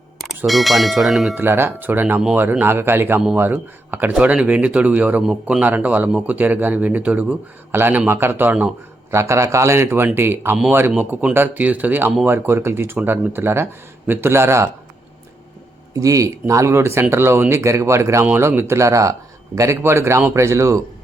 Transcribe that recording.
స్వరూపాన్ని చూడండి మిత్రులారా. చూడండి అమ్మవారు నాగకాళిక అమ్మవారు. అక్కడ చూడండి వెండి తొడుగు ఎవరో మొక్కున్నారంటే వాళ్ళ మొక్కు తీరగాని వెండి తొడుగు, అలానే మకర తోరణం, రకరకాలైనటువంటి అమ్మవారి మొక్కుకుంటారు, తీరుస్తుంది, అమ్మవారి కోరికలు తీర్చుకుంటారు మిత్రులారా. మిత్రులారా, ఇది 4 రోడ్డు సెంటర్లో ఉంది గరికపాడు గ్రామంలో. మిత్రులారా, గరికపాడు గ్రామ ప్రజలు.